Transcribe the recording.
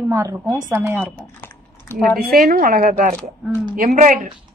மாதிரி இருக்கும், செமையா இருக்கும். இந்த டிசைனும் அழகா தான் இருக்கும். எம்ப்ராய்டரி.